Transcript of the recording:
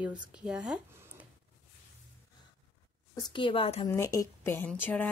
Use किया है। उसके बाद हमने एक पैन चढ़ाया।